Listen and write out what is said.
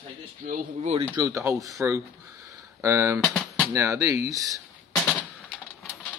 Take this drill, we've already drilled the holes through. Now these